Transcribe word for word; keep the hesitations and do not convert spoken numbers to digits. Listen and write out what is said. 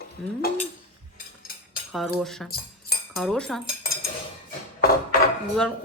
М, Хороша. Хороша. Зверху.